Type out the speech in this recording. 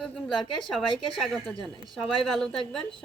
ব্লকে সবাইকে স্বাগত জানাই। সবাই ভালো থাকবেন।